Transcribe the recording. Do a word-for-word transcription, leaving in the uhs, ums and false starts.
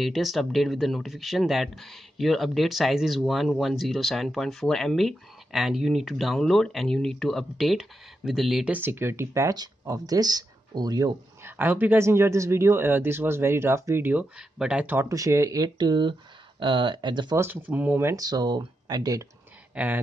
Latest update with the notification that your update size is one one zero seven point four M B, and you need to download and you need to update with the latest security patch of this Oreo. I hope you guys enjoyed this video. Uh, this was very rough video, but I thought to share it, uh, uh, at the first moment, so I did. And